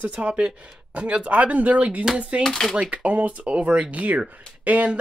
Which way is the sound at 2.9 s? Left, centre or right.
Right.